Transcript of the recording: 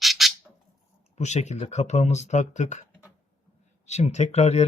Bu şekilde kapağımızı taktık. Şimdi tekrar.